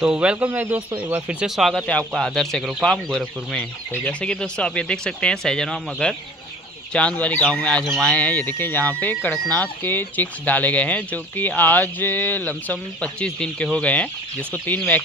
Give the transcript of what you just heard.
तो welcome back दोस्तों, एक बार फिर से स्वागत है आपका आदर्श एग्रो फार्म गोरखपुर में। तो जैसे कि दोस्तों आप ये देख सकते हैं, सहजनवा मगर चांदवारी गांव में आज हम आए हैं। ये देखिए यहाँ पे कड़कनाथ के चिक्स डाले गए हैं जो कि आज लमसम 25 दिन के हो गए हैं, जिसको 3।